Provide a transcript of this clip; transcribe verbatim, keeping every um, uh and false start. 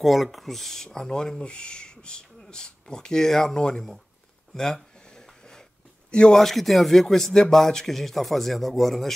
Alcoólicos Anônimos, porque é anônimo, né? E eu acho que tem a ver com esse debate que a gente está fazendo agora na